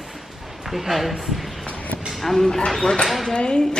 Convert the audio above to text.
Because I'm at work all day.